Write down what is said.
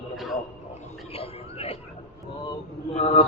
اللهم.